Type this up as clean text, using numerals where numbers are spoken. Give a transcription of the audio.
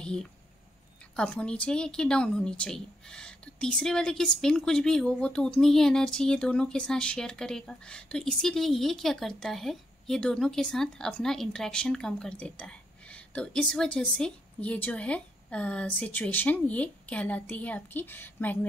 Up होनी चाहिए कि डाउन होनी चाहिए। तो तीसरे वाले की स्पिन कुछ भी हो, वो तो उतनी ही एनर्जी ये दोनों के साथ शेयर करेगा। तो इसीलिए ये क्या करता है, ये दोनों के साथ अपना इंट्रैक्शन कम कर देता है। तो इस वजह से ये जो है सिचुएशन ये कहलाती है आपकी मैग्नेट।